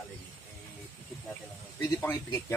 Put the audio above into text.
Eh, pikit natin ang Pwede pang ipikit yan.